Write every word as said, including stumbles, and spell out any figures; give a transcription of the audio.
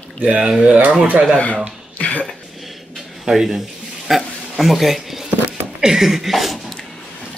Yeah, I'm gonna try that now. How are you doing? Uh, I'm okay.